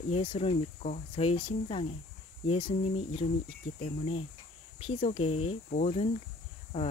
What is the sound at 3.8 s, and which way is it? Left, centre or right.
Speech, left.